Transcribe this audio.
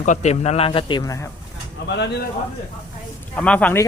ก็เต็มด้านล่างก็เต็มนะครับ เอามาแล้วนี่เลยครับ เอามาฝั่งนี้。